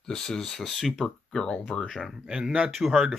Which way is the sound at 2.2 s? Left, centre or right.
Centre.